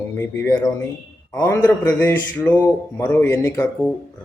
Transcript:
మీ PVR రావుని. ఆంధ్రప్రదేశ్లో మరో ఎన్నికకు.